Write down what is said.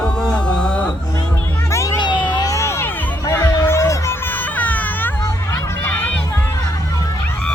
มากอ่ะ ไม่มี ไม่มี